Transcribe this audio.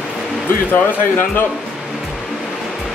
Uy, yo estaba desayunando.